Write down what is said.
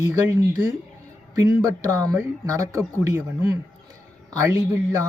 இகழ்ந்து பின்பற்றாமல் நடக்கக்கூடியவனும் அழிவில்லா.